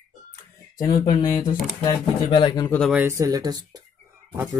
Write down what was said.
Channel पर नए हैं तो सब्सक्राइब कीजिए, बेल आइकन को दबाइए, इससे लेटेस्ट।